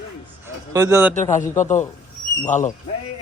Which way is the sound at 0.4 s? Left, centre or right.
Centre.